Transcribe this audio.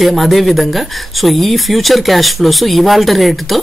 Same అదే విధంగా so ఈ future cash flows ఇవాళ రేటుతో.